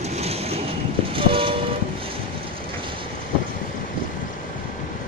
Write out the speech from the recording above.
(no speech)